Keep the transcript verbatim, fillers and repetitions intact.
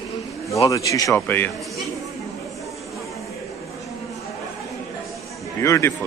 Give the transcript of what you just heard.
बहुत अच्छी शॉप है ये, ब्यूटीफुल।